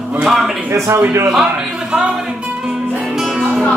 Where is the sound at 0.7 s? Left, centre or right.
Right.